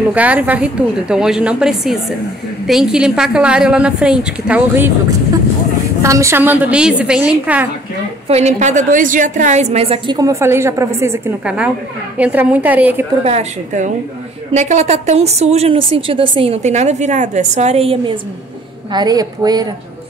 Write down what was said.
Lugar e varre tudo. Então hoje não precisa. Tem que limpar aquela área lá na frente, que tá horrível. Tá me chamando, Liz, vem limpar. Foi limpada 2 dias atrás, mas aqui, como eu falei já pra vocês aqui no canal, entra muita areia aqui por baixo. Então, não é que ela tá tão suja no sentido assim, não tem nada virado, é só areia mesmo. Areia, poeira.